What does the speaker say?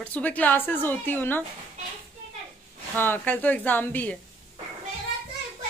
सुबह क्लासेस होती हो ना? हाँ, कल तो एग्जाम भी है।